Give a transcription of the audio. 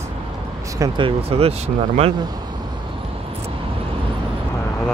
Кішкентай болса да, іші нормально.